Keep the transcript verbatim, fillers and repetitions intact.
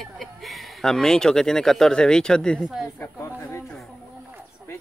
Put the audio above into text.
A Mincho que tiene catorce bichos, dice. catorce bichos.